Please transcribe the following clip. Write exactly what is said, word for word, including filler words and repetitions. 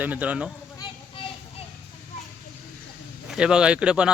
मित्रांनो, हे बघा, इकडे पण.